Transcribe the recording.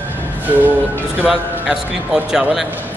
तो उसके बाद आइसक्रीम और चावल हैं।